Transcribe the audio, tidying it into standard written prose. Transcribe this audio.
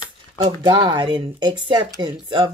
of God and acceptance of